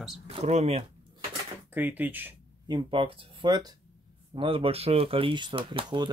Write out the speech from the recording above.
Кроме Keitech Impact Fat у нас большое количество прихода.